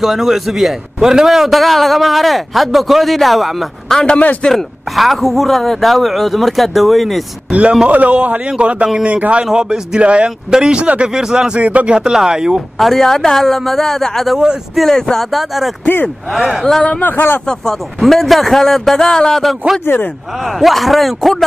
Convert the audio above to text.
Waa nugu cusub yahay. Warnimayow, dagaal lagama haree, hadba koodii dhaawacma aan dhammaystirno. Maxaa kugu raray dhaawacooda markaad dawaynaysid? Lama oda oo halyinkona danniinkahayn hooba isdilaayan dariishada ka fiirsadaan sidii dogi hata lahaayu. Aryaadhaha lamadaada cadawo isdilaysa haddaad aragtiin, lalama kala safado. Midda kale, dagaalaadan ku jirin wax rayn ku.